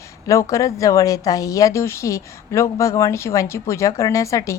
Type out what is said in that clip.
लवकरच जवळ येत आहे. या दिवशी लोक भगवान शिवांची पूजा करण्यासाठी.